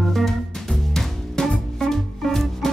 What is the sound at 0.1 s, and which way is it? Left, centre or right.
Music, centre.